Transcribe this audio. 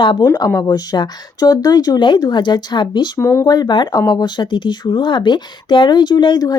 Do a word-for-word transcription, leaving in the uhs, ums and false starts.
শ্রাবণ অমাবস্যা চোদ্দোই জুলাই দু হাজার ছাব্বিশ মঙ্গলবার অমাবস্যা তিথি শুরু হবে তেরোই জুলাই দু।